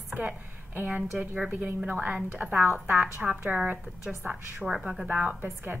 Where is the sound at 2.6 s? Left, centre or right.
Right.